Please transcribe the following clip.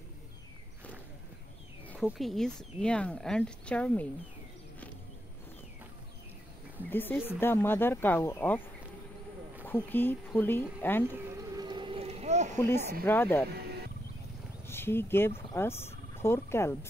Khuki is young and charming. This is the mother cow of Khuki, Phuli and Phuli's brother. She gave us 4 calves.